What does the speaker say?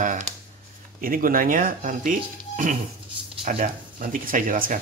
Ini gunanya nanti ada, nanti saya jelaskan.